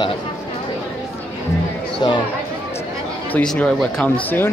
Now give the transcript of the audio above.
That. So please enjoy what comes soon.